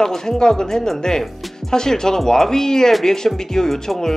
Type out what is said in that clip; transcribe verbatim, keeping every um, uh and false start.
생각은 했는데, 사실 저는 와위의 리액션 비디오 요청을